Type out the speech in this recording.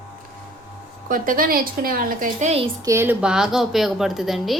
కొత్తగా నేర్చుకునే వాళ్ళకైతే ఈ స్కేల్ బాగా ఉపయోగపడుతుందండి.